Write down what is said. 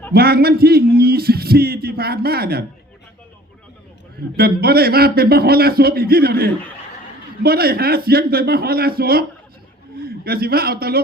หว่างวันที่ 24 ที่ผ่านมาเนี่ย แต่บ่ได้ว่าเป็นมหรสพอีกทีเดียวนี้ บ่ได้หาเสียงโดยมหรสพ ก็สิว่าเอาตลก